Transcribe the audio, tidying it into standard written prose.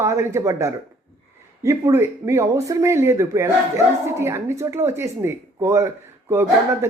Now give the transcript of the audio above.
ఆదరించబడ్డారు. ఇప్పుడు మీ అవసరమే లేదు. ఇప్పుడు ఎలక్ట్రిసిటీ అన్ని చోట్ల వచ్చేసింది. కొండంత.